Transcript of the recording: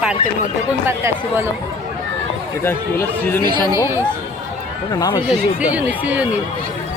পার্কের মধ্যে। কোন পার্কে আছি বলো? এটা কি বলে, সৃজনী সংঘ, ওটার নাম আছে সৃজনী, সৃজনী, সৃজনী।